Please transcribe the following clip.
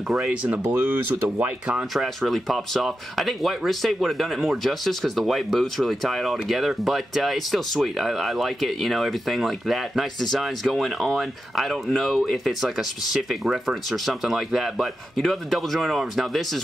Grays and the blues with the white contrast really pops off. I think white wrist tape would have done it more justice because the white boots really tie it all together, but it's still sweet. I like it, you know, everything like that. Nice designs going on. I don't know if it's like a specific reference or something like that, but you do have the double joint arms. Now, this is